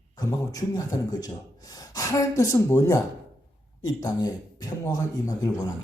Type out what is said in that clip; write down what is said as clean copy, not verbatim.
그만큼 중요하다는 거죠. 하나님 뜻은 뭐냐? 이 땅에 평화가 임하기를 원한다.